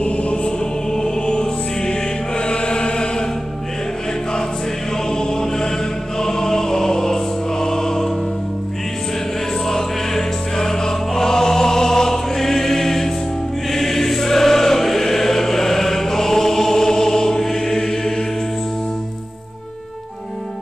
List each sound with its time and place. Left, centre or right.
0.0 s music: left
0.5 s music: centre
2.3 s chant: left
5.1 s chant: centre
6.1 s music: centre
9.7 s music: centre
13.7 s choir: centre